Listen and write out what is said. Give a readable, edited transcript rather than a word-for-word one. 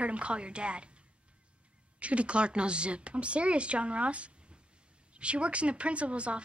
Heard him call your dad. Judy Clark knows zip. I'm serious, John Ross. She works in the principal's office.